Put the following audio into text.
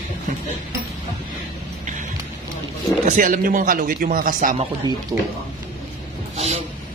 Kasi alam niyo mga kalugit, yung mga kasama ko dito.